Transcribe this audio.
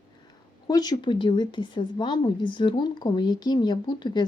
Хочу поділитися з вами візерунком, яким я буду в'язати.